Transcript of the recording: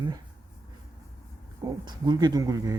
꼭 둥글게 둥글게.